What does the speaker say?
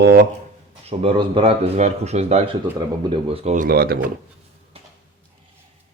Щоб розбирати зверху щось далі, то треба буде обов'язково зливати воду.